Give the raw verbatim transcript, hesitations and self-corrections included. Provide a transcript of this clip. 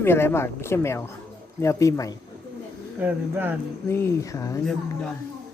มีอะไรมากมีแค่แมว แมวปีใหม่ เออในบ้าน นี่หาง เรียบดำ